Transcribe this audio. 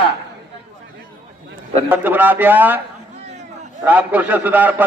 बना दिया रामकृष्ण सुधार.